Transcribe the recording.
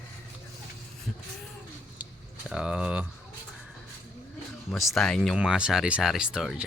So, kumusta inyong mga sari-sari store dyan?